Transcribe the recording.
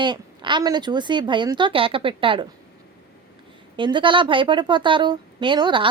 ఆమెను చూసి భయంతో కేకపెట్టాడు. ఎందుకలా భయపడిపోతారు? నేను